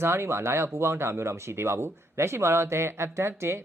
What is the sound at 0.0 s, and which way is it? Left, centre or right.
Speech, right.